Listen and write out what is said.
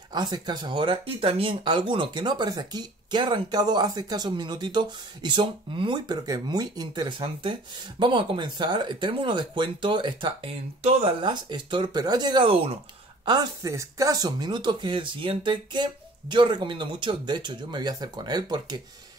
hace escasas horas y también alguno que no aparece aquí, que ha arrancado hace escasos minutitos y son muy pero que muy interesantes. Vamos a comenzar, tenemos unos descuentos, está en todas las stores, pero ha llegado uno hace escasos minutos que es el siguiente, que yo recomiendo mucho. De hecho, yo me voy a hacer con él porque